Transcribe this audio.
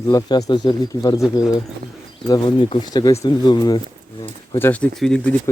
Dla Piasta Czerniki bardzo wiele zawodników, z czego jestem dumny. No. Chociaż nikt mi nigdy nie